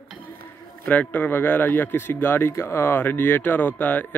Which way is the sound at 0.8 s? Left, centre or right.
Left.